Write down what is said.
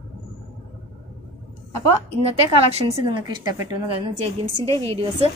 അപ്പോൾ ഇന്നത്തെ കളക്ഷൻസ് നിങ്ങൾക്ക് ഇഷ്ടപ്പെട്ടു എന്ന് കരുതുന്നു. ജെഗിൻസിന്റെ വീഡിയോസ്.